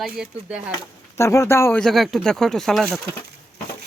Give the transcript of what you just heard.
একটু দেখার। তারপর দেখো ওই জায়গায় একটু দেখো, একটু চালায় দেখো।